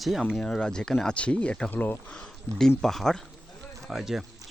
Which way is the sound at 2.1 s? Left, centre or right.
Centre.